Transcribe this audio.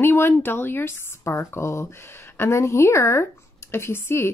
Anyone dull your sparkle. And then here, if you see,